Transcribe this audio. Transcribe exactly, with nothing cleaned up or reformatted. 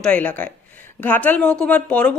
এলাকায়। ঘাটাল মহকুমার পরবর্তী।